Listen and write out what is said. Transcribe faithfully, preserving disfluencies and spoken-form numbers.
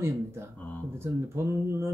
입니다. 아. 근데 저는 본원.